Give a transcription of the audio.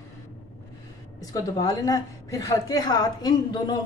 इसको दबा लेना है। फिर हल्के हाथ इन दोनों।